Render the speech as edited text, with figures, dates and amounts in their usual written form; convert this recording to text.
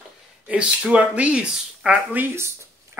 is to at least